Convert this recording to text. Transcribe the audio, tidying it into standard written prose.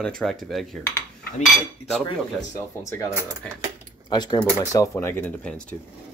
Unattractive egg here. I mean, it scrambled itself once I got out of the pan. That'll be okay. I scramble myself when I get into pans too.